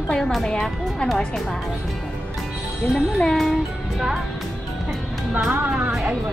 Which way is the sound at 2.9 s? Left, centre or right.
Centre.